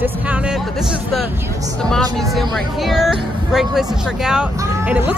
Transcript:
Discounted, but this is the Mob Museum right here. Great place to check out. And it looks